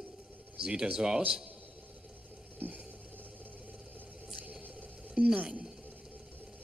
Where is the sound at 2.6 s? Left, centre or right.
Right.